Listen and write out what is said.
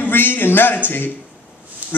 Read and meditate.